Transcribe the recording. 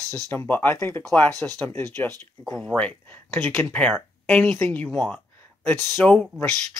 System, but I think the class system is just great because you can pair anything you want. It's so restrictive.